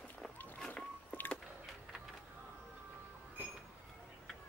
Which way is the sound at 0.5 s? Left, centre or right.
Centre.